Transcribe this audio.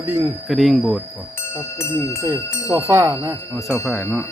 ดิ่ง กระดิ่งโบสถ์บ่ ครับกระดิ่งใส่โซฟานะ อ๋อเสาไฟเนาะ